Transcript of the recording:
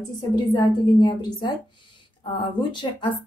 Обрезать или не обрезать, лучше.